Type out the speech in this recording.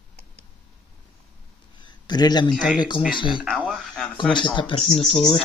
Pero es lamentable cómo se está perdiendo todo esto.